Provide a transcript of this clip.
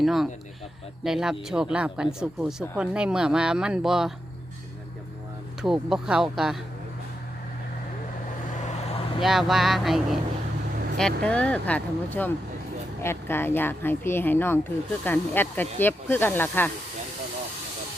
น้อง ได้รับโชคลาภกันสุผู้สุคนในเมื่อมามันบ่ ถูกบ่เข้ากะ อย่าว่าให้ แอดเด้อค่ะท่านผู้ชม แอดก็อยากให้พี่ให้น้องถือคือกัน แอดก็เจ็บคือกันล่ะค่ะ